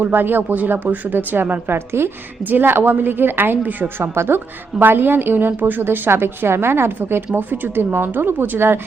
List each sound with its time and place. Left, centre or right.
0.0 s a woman's voice: right
2.4 s a woman's voice: right
4.8 s a woman's voice: right
7.3 s a woman's voice: right